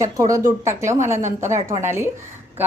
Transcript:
त्यात थोडं दूध टाकलं, मला नंतर आठवण आली.